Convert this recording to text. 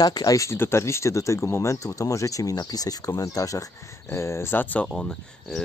Tak, a jeśli dotarliście do tego momentu, to możecie mi napisać w komentarzach, za co on